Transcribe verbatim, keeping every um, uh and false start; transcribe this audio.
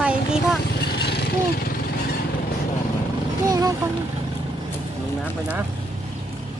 อยดีพ่อ นี่ นี่ให้เขา ลงน้ำไปนะ